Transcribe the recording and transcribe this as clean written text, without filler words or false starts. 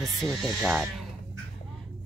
Let's see what they've got.